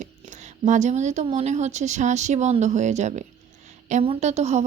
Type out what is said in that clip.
মাঝে মাঝে তো মনে হচ্ছে শ্বাসই বন্ধ হয়ে যাবে। এমনটা তো হওয়ার।